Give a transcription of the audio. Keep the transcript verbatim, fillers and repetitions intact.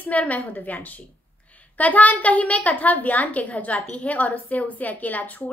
में और मैं हूं दिव्यांशी। कथा अनकही में कथा व्यान के घर जाती है और उससे उसे अकेला छोड़।